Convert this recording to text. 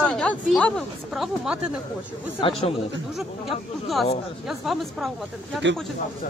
Я з вами справу мати не хочу. Ви себе А чому? поводите дуже. Я, будь ласка, я з вами справу мати. Я не хочу з вами.